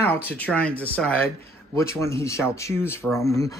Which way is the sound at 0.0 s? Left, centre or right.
Centre.